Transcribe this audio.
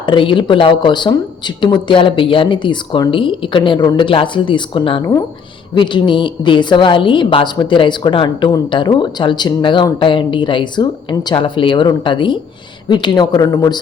రొయ్యల పులావ్ కోసం చిట్టి ముత్యాల బియ్యాన్ని తీసుకోండి. ఇక్కడ నేను 2 గ్లాసులు తీసుకున్నాను. వీటిని దేశవాళీ బాస్మతి రైస్ కూడా అంటూ ఉంటారు. చాలా చిన్నగా ఉంటాయండి ఈ రైసు అండ్ చాలా ఫ్లేవర్ ఉంటుంది. వీటిని ఒక 2-3